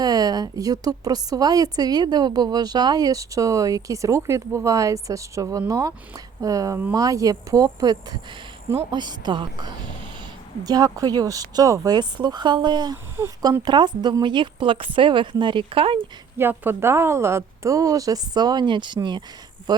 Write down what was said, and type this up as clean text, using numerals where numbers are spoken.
YouTube просуває це відео, бо вважає, що якийсь рух відбувається, що воно має попит. Ну, ось так. Дякую, що вислухали. В контраст до моїх плаксивих нарікань я подала дуже сонячні.